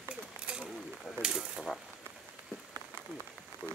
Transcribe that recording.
哦，还在这个吃饭。